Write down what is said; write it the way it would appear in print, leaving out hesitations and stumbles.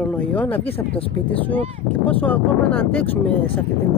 Κορονοϊό, να βγεις από το σπίτι σου και πόσο ακόμα να αντέξουμε σε αυτή την